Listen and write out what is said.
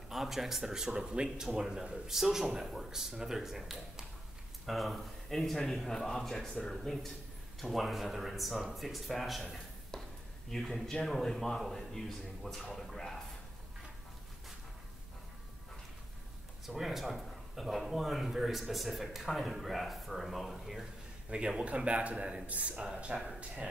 Objects that are sort of linked to one another. Social networks, another example. Anytime you have objects that are linked to one another in some fixed fashion, you can generally model it using what's called a graph. So we're going to talk about one very specific kind of graph for a moment here. And again, we'll come back to that in chapter 10.